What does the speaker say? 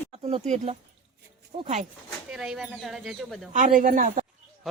ખાતું નતું એટલે શું ખાય? તે રવિવારના દાડા જજો બધો. આ રવિવારના આવતા.